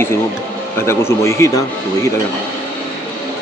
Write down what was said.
Hasta con su mollejita, mira.